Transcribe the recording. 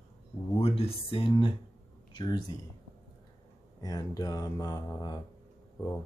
Woodson jersey. And well,